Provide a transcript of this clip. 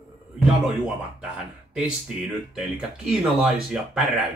Janojuomat tähän testiin nyt, eli kiinalaisia.